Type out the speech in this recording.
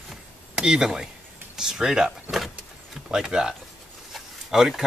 Evenly, straight up, like that. Out it comes.